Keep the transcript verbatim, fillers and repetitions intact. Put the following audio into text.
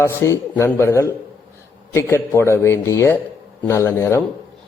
ராசி நண்பர்கள் டிக்கெட் போட வேண்டிய நல்ல நேரம்.